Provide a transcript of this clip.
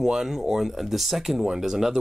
One or the second one, there's another.